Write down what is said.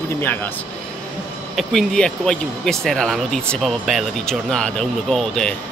In mia casa. E quindi ecco, questa era la notizia proprio bella di giornata, uno gode.